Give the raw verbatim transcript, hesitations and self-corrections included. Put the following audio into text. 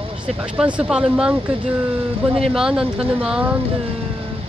Je sais pas, je pense par le manque de bons éléments, d'entraînement, de...